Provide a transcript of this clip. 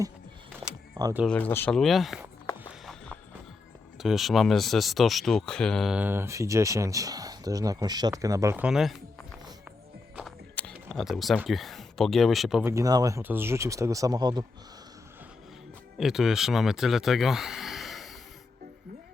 Ale to już jak zaszaluje. Tu jeszcze mamy ze 100 sztuk Fi 10, też na jakąś siatkę na balkony. A te ósemki pogięły się, powyginały, bo to zrzucił z tego samochodu. I tu jeszcze mamy tyle tego.